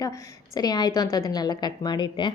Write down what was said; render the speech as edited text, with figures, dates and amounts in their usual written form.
ಸರಿ ಆಯಿತು ಅಂತ ಅದನ್ನೆಲ್ಲ ಕಟ್ ಮಾಡಿಟ್ಟೆ.